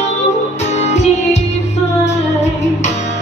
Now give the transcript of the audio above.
Define.